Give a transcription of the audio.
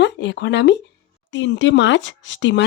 এখন আমি 3টে মাছ স্টিমার।